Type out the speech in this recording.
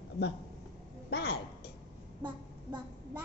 B. Bag. B. B.